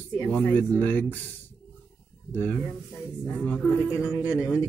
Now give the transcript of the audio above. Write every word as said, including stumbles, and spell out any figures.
One with legs there. Hindi kailangan gani. Hindi.